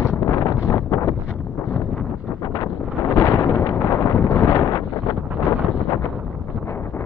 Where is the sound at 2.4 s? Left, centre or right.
Left.